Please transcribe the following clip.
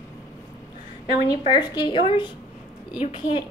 Now when you first get yours, you can't